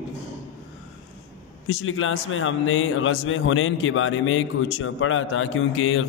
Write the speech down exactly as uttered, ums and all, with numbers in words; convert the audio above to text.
पिछली क्लास में हमने ग़ज़वा हुनैन के बारे में कुछ पढ़ा था, क्योंकि।